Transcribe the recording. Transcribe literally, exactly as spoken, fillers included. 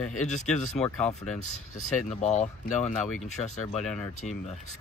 It just gives us more confidence, just hitting the ball, knowing that we can trust everybody on our team to score.